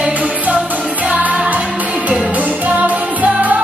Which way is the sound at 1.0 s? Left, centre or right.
Right.